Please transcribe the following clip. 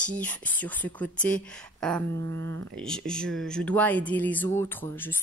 Sur ce côté, je dois aider les autres, je